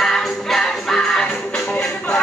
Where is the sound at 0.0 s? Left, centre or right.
Centre.